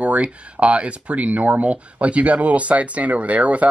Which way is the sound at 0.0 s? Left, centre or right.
Right.